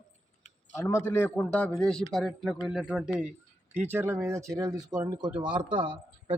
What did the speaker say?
అనుమతి లేకుండా విదేశీ పర్యటనకు వెళ్ళినటువంటి టీచర్ల మీద చర్యలు తీసుకోవాలని కొంచెం వార్త.